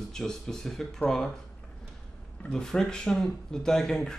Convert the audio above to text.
Just specific product. The friction that I can